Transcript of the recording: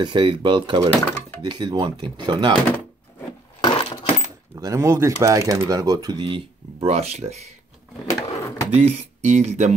I said, it's belt cover. This is one thing. So now we're gonna move this back and we're gonna go to the brushless. This is the